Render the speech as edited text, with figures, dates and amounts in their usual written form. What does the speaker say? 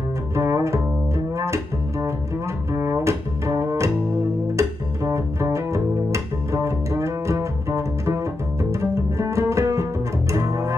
(no speech)